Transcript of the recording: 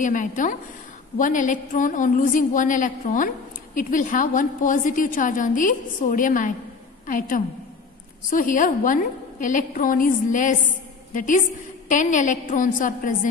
Atom, one electron, on losing one electron, it will have one positive charge on the sodium atom. So here one electron is less, that is 10 electrons are present.